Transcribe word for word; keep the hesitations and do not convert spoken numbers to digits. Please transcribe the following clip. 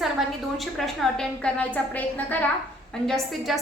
सर्वांनी दोनशे प्रश्न अटेंड करण्याचा प्रयत्न करा आणि जास्तीत जास्त.